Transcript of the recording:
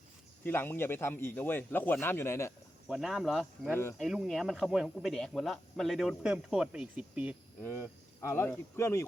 ทีหลังมึงอย่าไปทำอีกนะเว้ย แล้วขวดน้ำอยู่ไหนเนี่ย หัวน้ำเหรอ เหมือน เออ ไอ้ลุงแง้มันขโมยของกูไปแดกหมดแล้ว มันเลยโดนเพิ่มโทษไปอีก10 ปี เออแล้วอีกเพื่อนมึงอีก